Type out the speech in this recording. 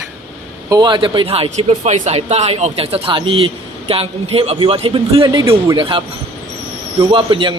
เพราะว่าจะไปถ่ายคลิปรถไฟสายใต้ออกจากสถานีกลางกรุงเทพอภิวัฒน์ให้เพื่อนๆได้ดูนะครับ ดูว่าเป็นยัง